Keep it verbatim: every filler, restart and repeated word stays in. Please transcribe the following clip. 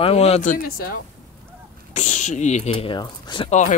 I wanted to. Clean this out. Yeah. Oh,